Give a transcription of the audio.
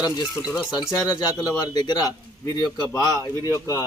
చేస్తుంటారో సంచార జాతుల వారి దగ్గర వీరి యొక్క.